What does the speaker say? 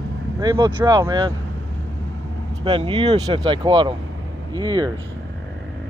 Rainbow trout, man. It's been years since I caught them. Years.